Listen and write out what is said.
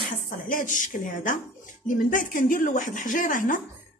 نحصل على هذا الشكل هذا اللي من بعد كندير له واحد الحجيره هنا.